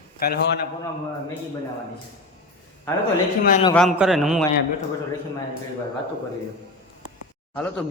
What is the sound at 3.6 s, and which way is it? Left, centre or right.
Speech, centre.